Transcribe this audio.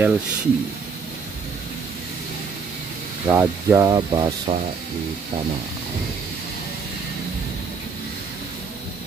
LC Raja Basa Utama.